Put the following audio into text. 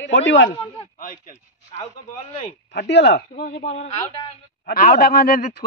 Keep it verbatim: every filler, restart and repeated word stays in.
Forty one. ଫାଟିଗଲା। ଆଉଟା କଣ ଯେମିତି।